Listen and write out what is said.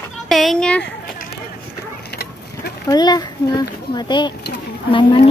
Tenga. Wala, nga, mate. Man.